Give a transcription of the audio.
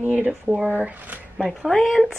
Need for my client.